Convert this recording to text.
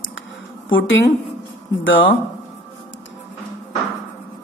Putting the